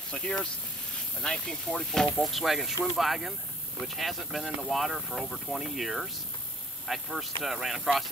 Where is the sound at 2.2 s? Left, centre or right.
Centre.